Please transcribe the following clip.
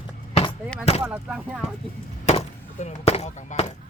เต้มันต้องก่อนเราตั้งยาวกิน ต้นมันเอากลางบ้านเลย